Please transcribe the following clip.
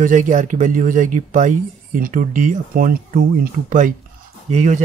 हो जाएगी, आर की वैल्यू हो जाएगी pi into d upon 2 into pi, यही हो जाएगी।